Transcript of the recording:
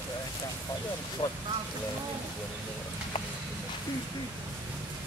ចាំថត។